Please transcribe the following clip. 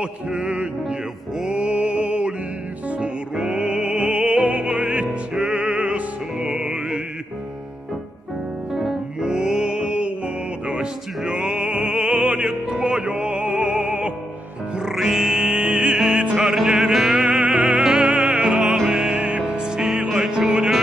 Неволи суровой, тесной молодость вянет твоя, рыцарь неведомый, силой чудесной.